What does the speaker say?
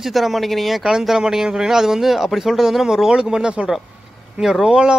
தர மாட்டேங்கிறீங்க, கலந்து தர மாட்டேங்கிறீங்கன்னு சொல்கிறீங்கன்னா அது வந்து அப்படி சொல்கிறது வந்து நம்ம ரோலுக்கு மட்டும் தான் சொல்கிறோம். நீங்கள் ரோலாக.